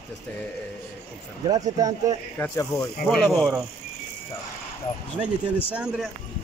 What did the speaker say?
È confermato. Grazie tante. Grazie a voi. Buon lavoro. Ciao. Ciao. Svegliati Alessandria.